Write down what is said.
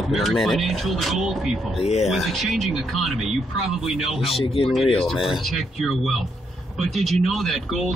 In a minute. Financial, the gold people. Yeah. With a changing economy, you probably know how This shit getting real, important it is to man. protect your wealth. But did you know that gold